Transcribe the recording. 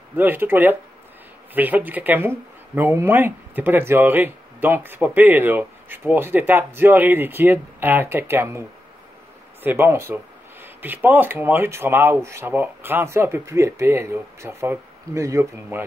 Là, j'ai tout toilette. J'ai fait du cacamou, mais au moins, t'es pas de la diarrhée. Donc, c'est pas pire, là. Je suis passé d'étape diarrhée liquide à cacamou. C'est bon, ça. Puis je pense qu'on va manger du fromage. Ça va rendre ça un peu plus épais, là. Puis ça va faire meilleur pour moi.